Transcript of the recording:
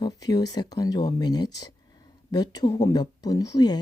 A few seconds or minutes, 몇 초 혹은 몇 분 후에.